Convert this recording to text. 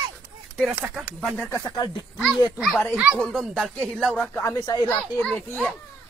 तेरा शकल बंदर का शकल दिखती है, तू बारे ही कॉन्डोम डाल के हिला उड़ा के हमेशा हिलाती रहती है।